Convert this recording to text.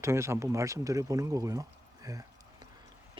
통해서 한번 말씀드려 보는 거고요. 예.